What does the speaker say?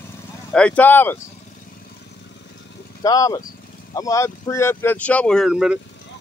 Hey, Thomas. Thomas, I'm gonna have to pre-up that shovel here in a minute.